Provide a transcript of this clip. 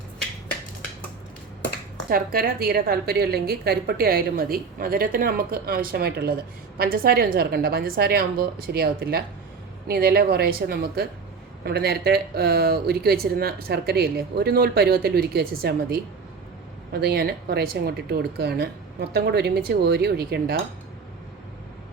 ശർക്കര തീരെ താല്പര്യമില്ലെങ്കിൽ കരിപ്പട്ടി ആയാലും മതി. മധുരത്തിന് നമുക്ക് ആവശ്യമായിട്ടുള്ളത്. പഞ്ചസാരയൊന്നും ചേർക്കണ്ട, പഞ്ചസാര ആകുമ്പോൾ ശരിയാവത്തില്ല. ഇനി ഇതെല്ലാം കുറേശ്ശെ നമുക്ക് നമ്മുടെ നേരത്തെ ഉരുക്കി വെച്ചിരുന്ന ശർക്കരയില്ലേ, ഒരു നൂൽ പരുവത്തിൽ ഉരുക്കി വെച്ചാൽ മതി. അത് ഞാൻ കുറേശ്ശെ അങ്ങോട്ടിട്ട് കൊടുക്കുകയാണ്. മൊത്തം കൂടെ ഒരുമിച്ച് കോരി ഒഴിക്കണ്ട.